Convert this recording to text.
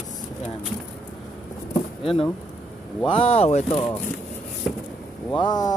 Ayan. Ayan oh. Wow, ito oh. Wow.